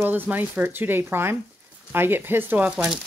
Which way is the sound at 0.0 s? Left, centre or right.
Right.